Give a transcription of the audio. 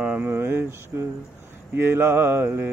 इश्क ये लाल।